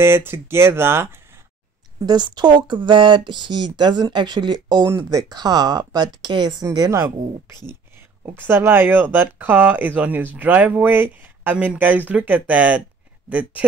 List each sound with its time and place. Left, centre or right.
0.0 s speech: right
2.0 s speech: right
4.8 s speech: right
5.3 s speech: right
8.4 s speech: right
11.5 s speech: centre